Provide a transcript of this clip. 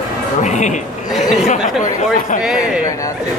Wait. 4K.